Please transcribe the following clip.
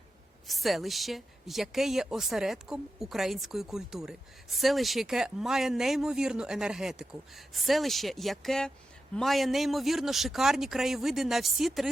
В селище, яке є осередком української культури, селище, яке має неймовірну енергетику, селище, яке має неймовірно шикарні краєвиди на всі три.